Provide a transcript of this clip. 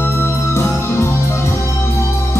(no speech)